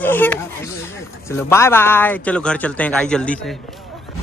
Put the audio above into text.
चलो bye bye, चलो घर चलते हैं गाइस जल्दी से।